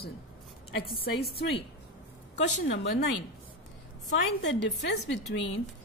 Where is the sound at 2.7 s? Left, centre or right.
Left.